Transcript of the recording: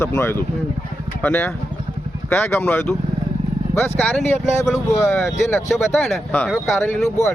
સપનું આવ્યું હતું? અને કયા ગામનું આવ્યું હતું? બસ કારેલી, એટલે પેલું જે નકશો બતાવે ને એમાં કારેલીનું બોર્ડ.